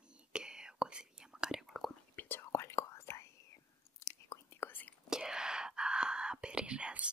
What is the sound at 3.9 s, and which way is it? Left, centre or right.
Chewing, left.